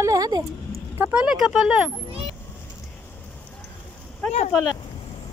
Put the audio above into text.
Hadi. Kapalı kapalı. Bak kapalı.